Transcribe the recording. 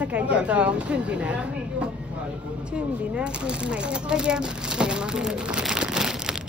Egyet a Tündinek. Tündinek, melyiket vegyem? Vegyem a...